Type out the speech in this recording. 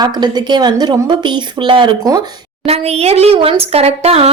பார்க்குறதுக்கே வந்து ரொம்ப பீஸ்ஃபுல்லாக இருக்கும். நாங்கள் இயர்லி ஒன்ஸ் கரெக்டாக